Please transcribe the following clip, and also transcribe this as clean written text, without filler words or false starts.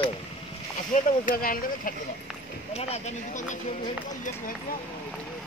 ଆସିବ ତ, ଆଣିଦେଲେ, ଛାଡ଼ିଦେଲ। ତମ ରାଜନୀତି କରିବ, ସିଏ ବୁହେଇଯିବ, ଇଏ ବୁହେଇଯିବ।